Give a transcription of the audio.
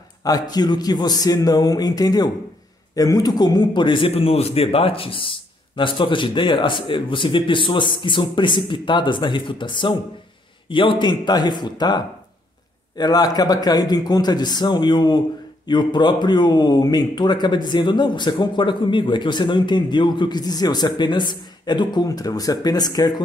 aquilo que você não entendeu. É muito comum, por exemplo, nos debates, nas trocas de ideias, você vê pessoas que são precipitadas na refutação e, ao tentar refutar, ela acaba caindo em contradição e o próprio mentor acaba dizendo: não, você concorda comigo, é que você não entendeu o que eu quis dizer, você apenas é do contra, você apenas quer